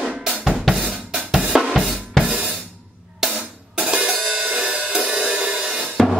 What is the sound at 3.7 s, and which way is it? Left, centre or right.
Music, centre.